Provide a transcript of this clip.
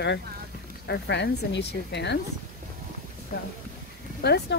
Our friends and YouTube fans. So let us know.